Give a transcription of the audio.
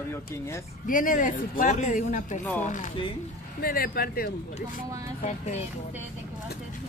Vio quién es. Viene de su parte de una persona. No, sí. Viene de parte de un Boris. ¿Cómo van a hacer creer ustedes de que va a ser?